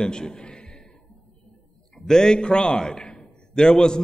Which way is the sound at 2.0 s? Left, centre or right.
Centre.